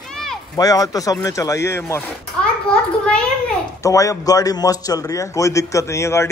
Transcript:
भाई आज तो सबने चलाई है ये मस्त, आज बहुत घुमाई हमने। तो भाई अब गाड़ी मस्त चल रही है, कोई दिक्कत नहीं है गाड़ी।